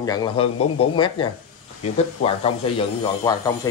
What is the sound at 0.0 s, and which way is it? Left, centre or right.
Speech, centre.